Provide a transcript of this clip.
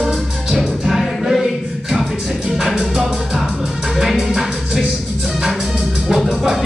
嫌我太累，咖啡成瘾难的包，I'm a man，随时一场功夫，我的坏。